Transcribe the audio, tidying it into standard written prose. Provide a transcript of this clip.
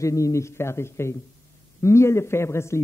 Genie nicht fertig kriegen. Mir Lefebvres.